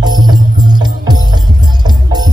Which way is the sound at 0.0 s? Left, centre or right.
Centre.